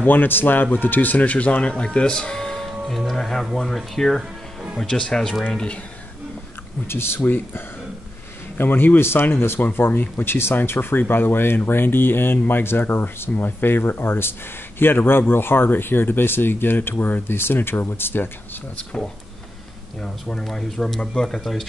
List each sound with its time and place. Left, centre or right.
0.0 s speech: left; by 5.8 s centre
6.9 s speech: left
7.2 s speech: left
20.0 s speech: centre